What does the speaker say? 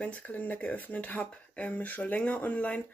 Adventskalender geöffnet habe, schon länger online.